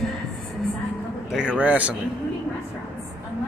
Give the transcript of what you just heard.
They harassing me.